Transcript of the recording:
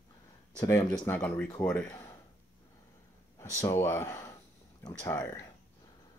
Today I'm just not going to record it. So I'm tired.